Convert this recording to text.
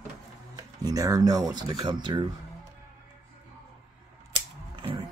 You never know what's going to come through. Here we